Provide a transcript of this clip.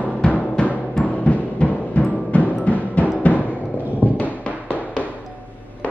(no speech)